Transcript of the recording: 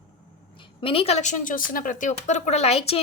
Mini collection చూస్తున్న ప్రతి ఒక్కరు కూడా లైక్ చేయండి.